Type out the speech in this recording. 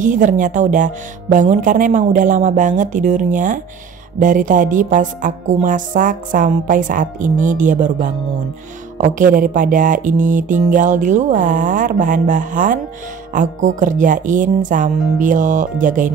Ternyata udah bangun karena emang udah lama banget tidurnya. Dari tadi pas aku masak sampai saat ini dia baru bangun. Oke, daripada ini tinggal di luar bahan-bahan, aku kerjain sambil jagain.